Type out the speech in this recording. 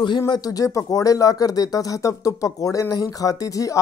रूही मैं तुझे पकौड़े ला कर देता था तब तो पकौड़े नहीं खाती थी।